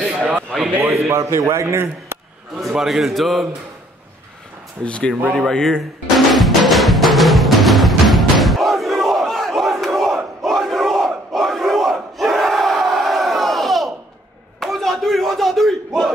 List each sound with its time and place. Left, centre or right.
0.0 s a sound: centre
0.7 s a man's voice: right
2.7 s a man's voice: centre
4.8 s speech: centre
5.5 s drum: centre
10.4 s crowd: centre
14.6 s a sound: centre